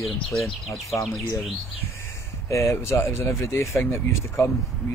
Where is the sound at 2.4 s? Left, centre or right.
Left.